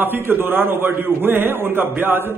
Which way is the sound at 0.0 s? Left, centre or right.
Right.